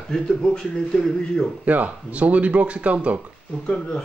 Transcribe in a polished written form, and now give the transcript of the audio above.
Zit de box in de televisie ook? Ja, zonder die boxen kan het ook. Hoe kan dat?